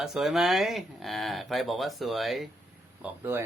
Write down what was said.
สวยไหม ใครบอกว่าสวย บอกด้วย